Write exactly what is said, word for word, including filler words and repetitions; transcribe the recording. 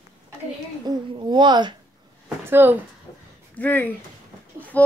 I can hear you. One, two, three, four.